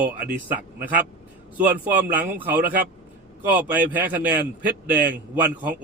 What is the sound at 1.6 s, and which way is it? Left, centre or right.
A man's voice, centre.